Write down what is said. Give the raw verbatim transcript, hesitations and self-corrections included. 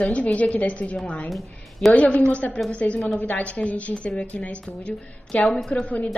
De vídeo aqui da Estúdio Online. E hoje eu vim mostrar pra vocês uma novidade que a gente recebeu aqui na Estúdio, que é o microfone da